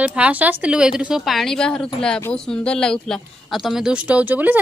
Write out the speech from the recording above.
First ଆସିଥିଲୁ, ଏଥିରୁ ସବୁ ପାଣି ବାହାରୁଥିଲା, ବହୁତ ସୁନ୍ଦର ଲାଗୁଥିଲା। ଆଉ ତମେ ଦୁଷ୍ଟ ହଉଛ ବୋଲି।